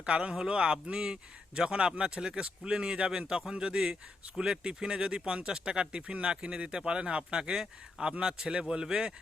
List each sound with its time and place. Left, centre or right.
0.0 s a man's voice: centre